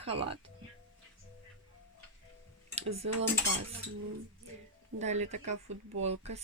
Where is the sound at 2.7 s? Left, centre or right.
Centre.